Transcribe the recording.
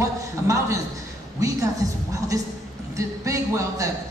What? Mountains. We got this well, this big well that.